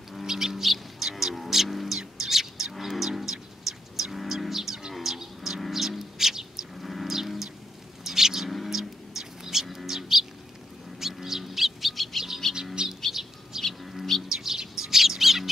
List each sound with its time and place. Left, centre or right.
0.2 s bird: centre
0.6 s music: centre
2.1 s bird: centre
2.8 s a sound: centre
4.3 s livestock: centre
5.7 s bird: centre
6.8 s livestock: centre
7.1 s a sound: centre
8.0 s bird: centre
8.6 s a sound: centre
9.2 s bird: centre
12.8 s bird: right
13.1 s bird: centre